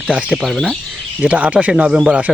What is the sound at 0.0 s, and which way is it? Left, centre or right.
Speech, centre.